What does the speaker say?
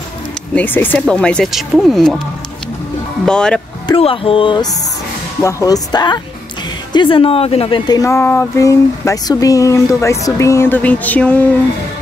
Nem sei se é bom, mas é tipo um, ó. Bora pro arroz. O arroz tá R$19,99. Vai subindo, vai subindo, 21.